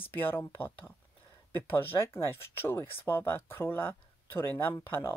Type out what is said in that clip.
Zbiorą po to, by pożegnać w czułych słowach króla, który nam panował.